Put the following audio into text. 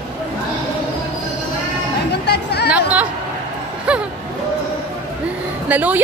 Ay, buntag sa Nako. Naluya.